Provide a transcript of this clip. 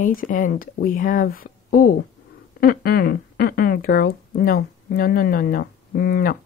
And we have, oh, girl, no, no, no, no, no, no.